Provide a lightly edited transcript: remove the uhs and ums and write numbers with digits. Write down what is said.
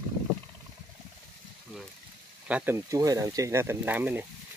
ខ្លះទៅជួសហើយដើមចេកណាទៅដាំនេះ។